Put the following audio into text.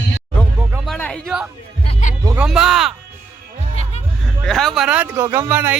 ઘોઘંબા નાહી જો, ઘોઘંબા. હે ભરત, ઘોઘંબા નાહી.